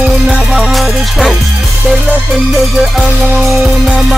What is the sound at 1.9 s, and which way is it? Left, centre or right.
Music, centre.